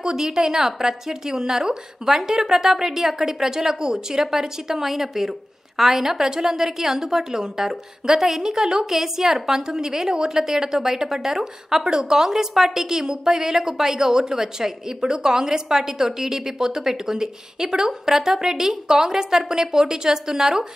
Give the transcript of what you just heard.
దీటైన ప్రత్యర్థి ఉన్నారు. వంటేరు ప్రతాప్ రెడ్డి అక్కడి ప్రజలకు చిరపరిచితమైన పేరు. ఆయన ప్రజలందరికీ అందుబాటులో ఉంటారు. గత ఎన్నికల్లో కేసీఆర్ 19,000 ఓట్ల తేడాతో బయటపడ్డారు. అప్పుడు కాంగ్రెస్ పార్టీకి 30,000కు పైగా ఓట్లు వచ్చాయి. ఇప్పుడు కాంగ్రెస్ పార్టీతో టీడీపీ పొత్తు పెట్టుకుంది. ఇప్పుడు ప్రతాప్ రెడ్డి కాంగ్రెస్ తరపునే పోటీ చేస్తున్నారు.